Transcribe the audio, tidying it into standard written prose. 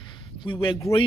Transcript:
We were growing.